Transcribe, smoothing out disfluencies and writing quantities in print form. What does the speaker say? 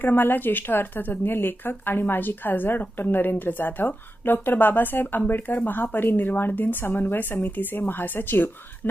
कार्यक्रमाला ज्येष्ठ अर्थतज्ज्ञ, लेखक आणि माजी खासदार डॉ. नरेंद्र जाधव, डॉ. बाबासाहेब आंबेडकर महापरिनिर्वाण दिन समन्वय समितीचे महासचिव.